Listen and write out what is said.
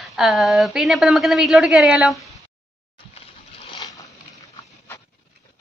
പിന്നെ ഇപ്പം നമുക്കിന്ന് വീട്ടിലോട്ട് കയറിയാലോ.